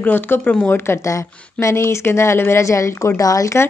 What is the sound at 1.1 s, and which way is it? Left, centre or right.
Speech, left.